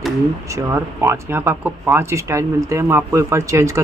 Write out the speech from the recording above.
3 4 5, यहाँ पर आपको 5 स्टाइल मिलते हैं। मैं आपको एक बार चेंज कर।